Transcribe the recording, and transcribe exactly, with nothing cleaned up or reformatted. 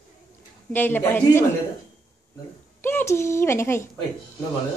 ड्याडीलाई पठाइदिन्छु नि। ड्याडी भने खै। ल।